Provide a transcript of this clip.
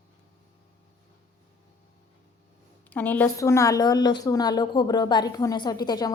आणि लसूण आलं खोबरं बारीक होण्यासाठी त्याच्यामध्ये.